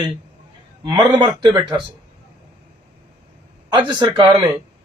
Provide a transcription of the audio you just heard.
مرن ورت تے بیٹھا سی۔ اج سرکار نے